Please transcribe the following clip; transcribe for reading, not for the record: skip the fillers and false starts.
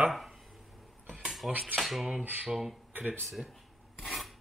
Është shumë, shumë crispy.